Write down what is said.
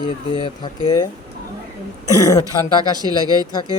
দিয়ে থাকে, ঠান্ডা কাশি লেগেই থাকে।